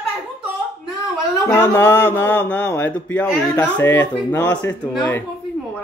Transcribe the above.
Perguntou. Não, ela não. Não, é do Piauí, tá certo. Não acertou, não confirmou.